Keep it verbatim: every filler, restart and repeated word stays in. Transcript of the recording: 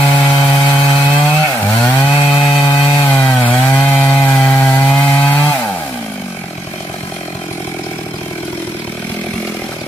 (no speech)